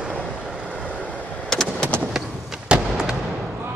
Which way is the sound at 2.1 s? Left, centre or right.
Centre.